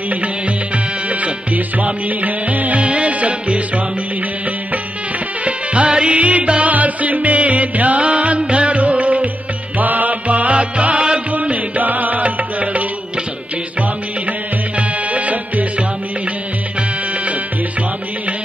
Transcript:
हैं, सबके स्वामी हैं, सबके स्वामी हैं। हरिदास में ध्यान धरो, बाबा का गुणगान करो। सबके स्वामी हैं, सबके स्वामी हैं, सबके स्वामी हैं।